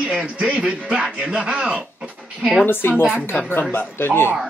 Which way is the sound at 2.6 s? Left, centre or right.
Left.